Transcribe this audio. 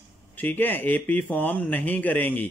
ठीक है, AP form नहीं करेंगी।